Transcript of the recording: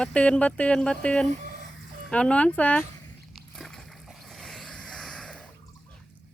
บ่ตื่น บ่ตื่น บ่ตื่น เอานอนซะ